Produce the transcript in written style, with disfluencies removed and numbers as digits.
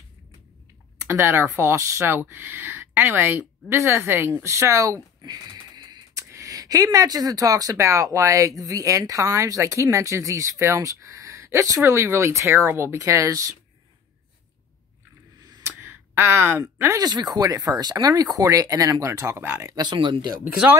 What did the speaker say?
that are false. So, anyway, this is the thing. So, he mentions and talks about, like, the end times. Like, he mentions these films. It's really, really terrible because, let me just record it first. I'm going to record it, and then I'm going to talk about it. That's what I'm going to do. Because I